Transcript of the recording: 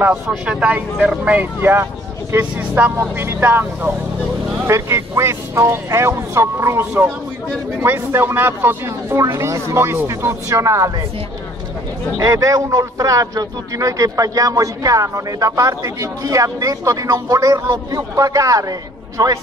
Società intermedia che si sta mobilitando, perché questo è un sopruso, questo è un atto di bullismo istituzionale ed è un oltraggio a tutti noi che paghiamo il canone da parte di chi ha detto di non volerlo più pagare, cioè.